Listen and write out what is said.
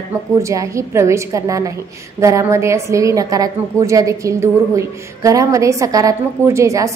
ऊर्जा ही प्रवेश करणार नाही. घरामध्ये असलेली नकारात्मक ऊर्जा देखील दूर होईल. घरामध्ये सकारात्मक ऊर्जेचा.